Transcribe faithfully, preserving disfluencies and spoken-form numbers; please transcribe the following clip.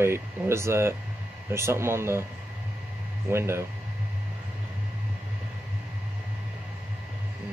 Wait, what is that? There's something on the window.